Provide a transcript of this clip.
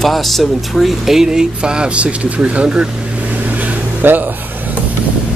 573-885-6300.